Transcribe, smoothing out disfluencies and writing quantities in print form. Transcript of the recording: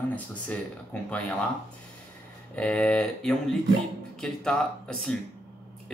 Né, se você acompanha lá. E é um lick que ele tá, assim,